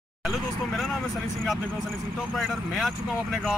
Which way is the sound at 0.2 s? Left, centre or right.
Centre.